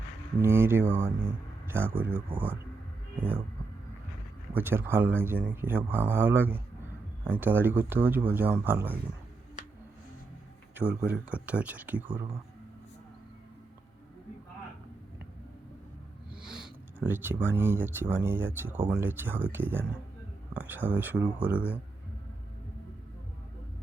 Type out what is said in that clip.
নে রে বাবা নে, যা করবে কর। বলছে আর ভালো লাগছে না, কী সব ভালো লাগে? আমি তাড়াতাড়ি করতে বলছি, বলছে আমার ভালো লাগছে না। জোর করে করতে হচ্ছে, আর কী করবো। লেচি বানিয়েই যাচ্ছি, বানিয়ে যাচ্ছি, কখন লেচি হবে কে জানে। সবে শুরু করবে।